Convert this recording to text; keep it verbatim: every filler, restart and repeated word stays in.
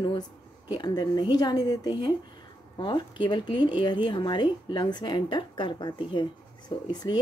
Nose के अंदर नहीं जाने देते हैं और केवल क्लीन एयर ही हमारे लंग्स में एंटर कर पाती है। सो, इसलिए।